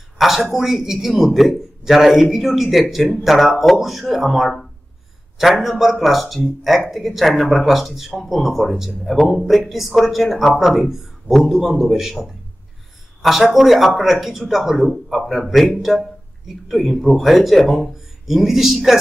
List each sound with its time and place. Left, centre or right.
0.2 s a man's voice: centre